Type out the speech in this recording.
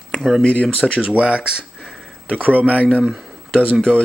or a medium such as wax, the Cro-Magnum doesn't go